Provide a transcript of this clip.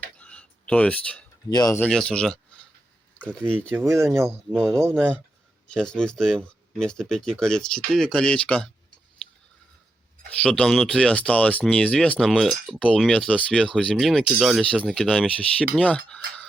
То есть я залез уже, как видите, выровнял, дно ровное. Сейчас выставим вместо 5 колец 4 колечка. Что там внутри осталось, неизвестно. Мы полметра сверху земли накидали. Сейчас накидаем еще щебня.